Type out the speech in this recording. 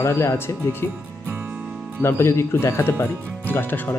আড়ালে আছে, দেখি নামটা যদি একটু দেখাতে পারি, গাছটা সরাই।